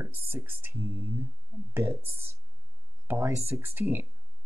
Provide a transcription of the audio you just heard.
16 bits by 16.